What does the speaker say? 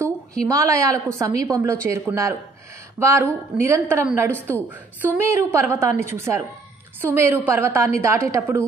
హిమాలయాలకు సమీపంలో చేరుకున్నారు. వారు నిరంతరం నడుస్తూ సుమేరు పర్వతాన్ని చూశారు. సుమేరు పర్వతాన్ని దాటేటప్పుడు